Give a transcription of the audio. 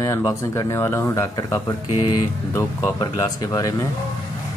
मैं अनबॉक्सिंग करने वाला हूं डॉक्टर कॉपर के दो कॉपर ग्लास के बारे में।